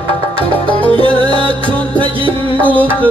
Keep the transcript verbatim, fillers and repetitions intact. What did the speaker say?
Yana cho'ntagim bo'libdi.